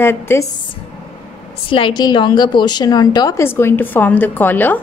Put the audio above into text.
That this slightly longer portion on top is going to form the collar.